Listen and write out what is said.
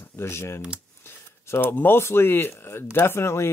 The Djinn. So mostly, definitely